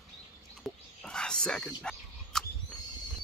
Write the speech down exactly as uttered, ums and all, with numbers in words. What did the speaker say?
Second.